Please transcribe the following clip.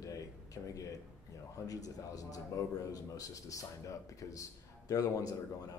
Day, can we get hundreds of thousands of Mo Bros and Mo Sistas signed up, because they're the ones that are going out.